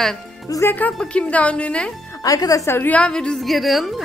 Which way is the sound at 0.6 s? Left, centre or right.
Left.